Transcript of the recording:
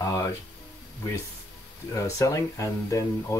with selling, and then